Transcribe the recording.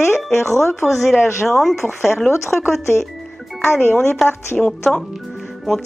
Et reposez la jambe pour faire l'autre côté. Allez, on est parti, on tend. On